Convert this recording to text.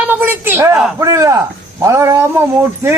அப்படி இல்ல, பலராம மூர்த்தி.